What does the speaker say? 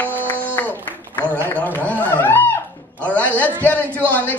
All right, all right. All right, let's get into our next.